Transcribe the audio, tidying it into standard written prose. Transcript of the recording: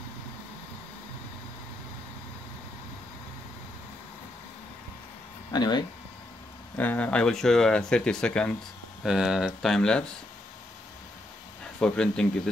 Anyway, I will show you a 30-second time lapse for printing.